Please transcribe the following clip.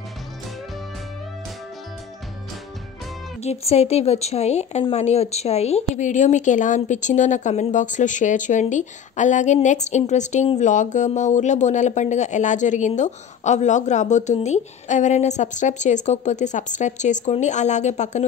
Gifts అయితే ఇవి వచ్చాయి అండ్ మనీ వచ్చాయి. ఈ వీడియో మీకు ఎలా అనిపించిందో నా కమెంట్ బాక్స్లో షేర్ చేయండి. అలాగే next interesting vlog మా ఊర్లో బోనాల పండుగ ఎలా జరిగిందో ఆ వ్లాగ్ రాబోతుంది. ఎవరైనా సబ్స్క్రైబ్ చేసుకోకపోతే సబ్స్క్రైబ్ చేసుకోండి. అలాగే పక్కన